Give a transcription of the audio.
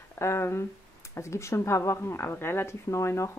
Also gibt es schon ein paar Wochen, aber relativ neu noch.